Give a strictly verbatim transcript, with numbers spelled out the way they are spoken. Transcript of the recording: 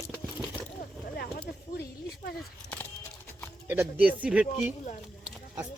তাহলে আমাদের পুরো ইলিশ মাছের। এটা দেশি ভেটকি। আস্তে।